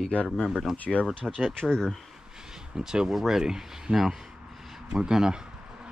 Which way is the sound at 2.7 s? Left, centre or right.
Centre.